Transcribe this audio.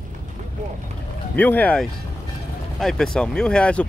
R$1.000. Aí, pessoal, R$1.000 o